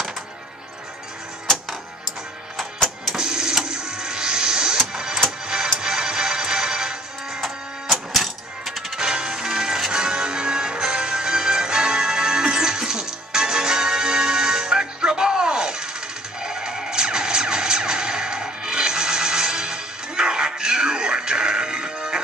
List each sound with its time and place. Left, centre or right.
2.5 s music: centre
3.2 s printer: centre
5.8 s music: centre
8.1 s coin: centre
9.0 s music: centre